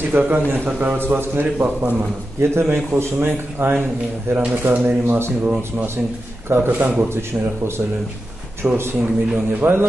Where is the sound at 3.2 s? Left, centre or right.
Right.